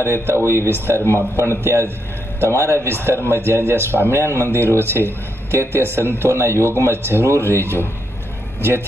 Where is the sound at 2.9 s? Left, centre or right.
Right.